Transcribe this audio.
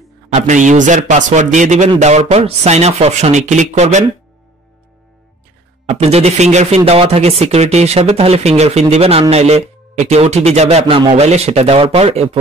আপনার user password দিয়ে দিবেন। দেওয়ার পর সাইন আপ অপশনে ক্লিক করবেন। আপনি যদি ফিঙ্গারপ্রিন্ট দেওয়া থাকে সিকিউরিটি হিসাবে তাহলে ফিঙ্গারপ্রিন্ট দিবেন, আর নাইলে একটি ওটিপি যাবে আপনার মোবাইলে, সেটা দেওয়ার পর।